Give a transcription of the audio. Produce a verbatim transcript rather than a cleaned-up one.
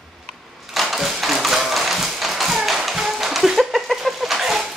That's too far.